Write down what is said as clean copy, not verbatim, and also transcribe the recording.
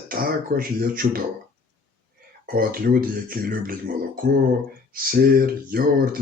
Також є чудово. От люди, які люблять молоко, сир, йогурт.